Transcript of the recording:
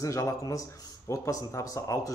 Біздің жалақымыз, отбасының табысы 6.